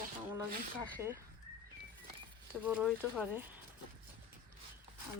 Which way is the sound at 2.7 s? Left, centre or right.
Centre.